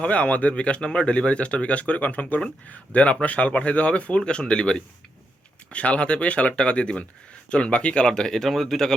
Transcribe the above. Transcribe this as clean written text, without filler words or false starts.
হবে। আমাদের বিকাশ number, delivery চার্জটা বিকাশ করে কনফার্ম করবেন, দেন আপনার শাল পাঠিয়ে দেওয়া হবে full cash on delivery. শাল হাতে পেয়ে শালের টাকা দিয়ে দিবেন। চলুন বাকি কালার দেখে। এটার মধ্যে দুইটা কালার।